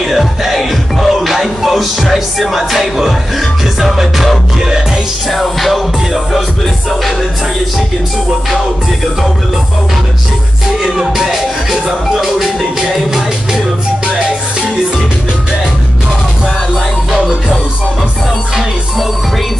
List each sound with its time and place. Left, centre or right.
0.0 s music: centre
5.3 s music: centre
10.8 s music: centre
14.0 s music: right